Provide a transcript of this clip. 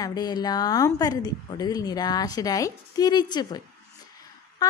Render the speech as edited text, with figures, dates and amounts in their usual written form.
അവിടെയെല്ലാം പരതി. ഒടുവിൽ നിരാശരായി തിരിച്ചുപോയി.